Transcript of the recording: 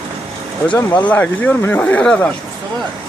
Hocam vallahi gidiyor mu? Ne oluyor adam? Mustafa.